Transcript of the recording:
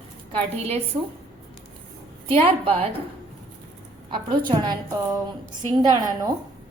કાઢી લેશું. ત્યારબાદ આપણો ચણા સિંગદાણાનો.